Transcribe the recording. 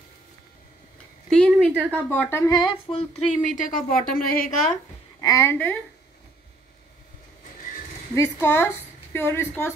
3 metre का bottom है, full 3 metre का बॉटम रहेगा and viscose, pure viscose.